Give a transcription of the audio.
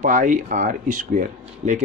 pi r square. लेकिन।